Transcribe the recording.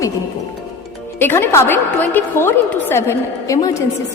Medinipur. এখানে পাবেন 24x7 emergency.